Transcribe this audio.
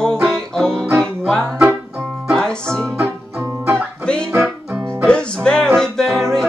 The only one I see. V is very, very.